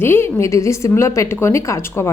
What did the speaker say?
మీరు ఇది సిమ్లో పెట్టుకొని కాచుకోవాలి.